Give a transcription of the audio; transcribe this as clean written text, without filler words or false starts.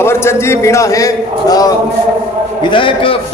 थावरचंद जी मीणा है विधायक।